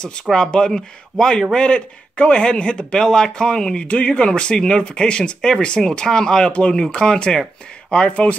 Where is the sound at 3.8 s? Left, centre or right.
Left.